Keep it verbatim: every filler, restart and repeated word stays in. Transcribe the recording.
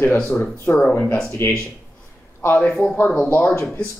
Did a sort of thorough investigation. Uh, they form part of a large Episcopal